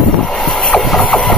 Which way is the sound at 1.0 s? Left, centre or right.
Centre.